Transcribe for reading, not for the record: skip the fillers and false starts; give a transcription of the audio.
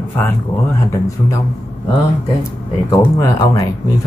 Fan của Hành trình phương Đông đó, cái thì cũng ông này Nguyên.